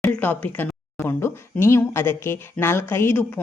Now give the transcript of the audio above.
ಟಾಪಿಕನ್ನು ಕೊಂಡು ನೀವು ಅದಕ್ಕೆ ನಾಲ್ಕೈದು.